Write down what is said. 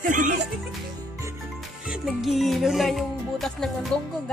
Naghihilo na yung butas ng agonggong.